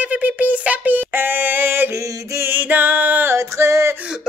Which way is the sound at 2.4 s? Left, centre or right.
Right.